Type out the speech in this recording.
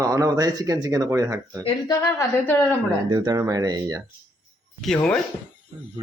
অনবৰতে chicken chicken কৰি থাক তই। এই দুটা কাৰ কাৰ? দেউতাৰ আৰু মোৰে। দেউতাৰ মায়েৰে। এয়া কি হয়?